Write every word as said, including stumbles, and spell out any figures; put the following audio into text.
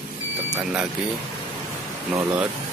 Tekan lagi download.